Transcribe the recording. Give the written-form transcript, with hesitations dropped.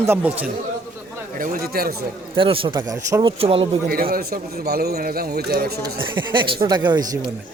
দাম বলছেন? এটা বলছি 1300। 1300 টাকা। সর্বোচ্চ ভালো বেগুন। এটা সর্বোচ্চ ভালো দাম হয়েছে আর 100 100 টাকা বেশি মনে।